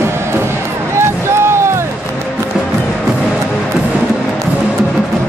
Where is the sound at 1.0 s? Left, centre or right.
Right.